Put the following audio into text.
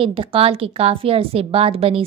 इंतकाल के काफ़ी अरसे बाद बनी।